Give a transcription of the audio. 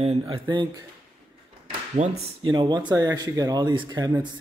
And I think once I actually get all these cabinets